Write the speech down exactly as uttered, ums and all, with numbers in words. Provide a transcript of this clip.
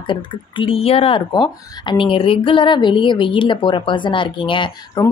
பார்க்குறதுக்கு கிளியராக இருக்கும். அண்ட் நீங்கள் ரெகுலராக வெளியே வெயிலில் போகிற பர்சனாக இருக்கீங்க, ரொம்ப.